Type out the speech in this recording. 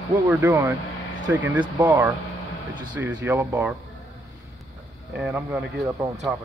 What we're doing is taking this bar that you see, this yellow bar, and I'm going to get up on top of